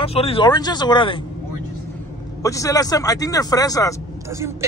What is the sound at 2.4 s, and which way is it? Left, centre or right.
Speech, centre.